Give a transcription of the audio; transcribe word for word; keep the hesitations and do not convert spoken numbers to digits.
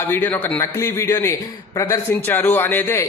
వీడియోని ఒక నకిలీ వీడియోని ప్రదర్శించారు అనేదే.